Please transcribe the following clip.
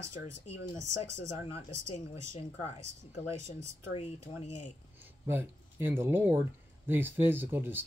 Even the sexes are not distinguished in Christ. Galatians 3:28. But in the Lord, these physical